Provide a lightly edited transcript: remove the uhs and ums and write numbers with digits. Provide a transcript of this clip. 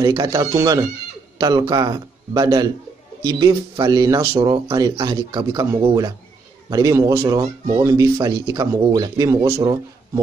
I ka taa tunga na, talqa badal, i bɛ falenna sɔrɔ anil ahli, ka bɔ i ka mɔgɔw la. Bari i bɛ mɔgɔ sɔrɔ, mɔgɔ min b'i fali i ka mɔgɔw la, i bɛ mɔgɔ sɔrɔ.